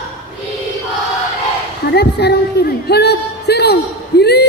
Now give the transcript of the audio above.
Hadap serong kiri. Hadap serong kiri.